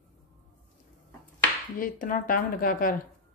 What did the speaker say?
ये इतना टाइम लगाकर।